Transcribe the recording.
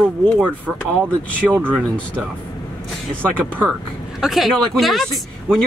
Reward for all the children and stuff. It's like a perk. Okay. You know, like when you're